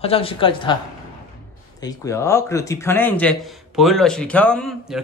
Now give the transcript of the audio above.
화장실까지 다 돼 있고요. 그리고 뒤편에 이제 보일러실 겸.